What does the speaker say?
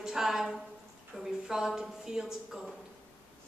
Time where we frolicked in fields of gold.